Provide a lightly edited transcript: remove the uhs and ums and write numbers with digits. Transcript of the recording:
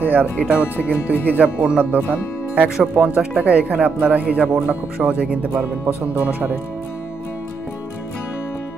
আর এটা হচ্ছে কিন্তু হিজাব ওড়নার দোকান। 150 টাকা এখানে আপনারা হিজাব ওড়না খুব সহজে কিনতে পারবেন পছন্দ অনুসারে।